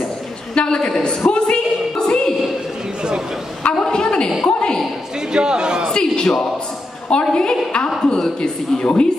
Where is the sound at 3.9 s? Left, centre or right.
Centre.